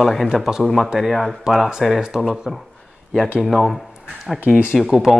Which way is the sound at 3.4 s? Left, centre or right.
Centre.